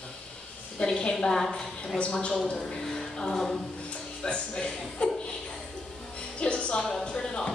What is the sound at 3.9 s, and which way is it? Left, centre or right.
A woman's voice, left.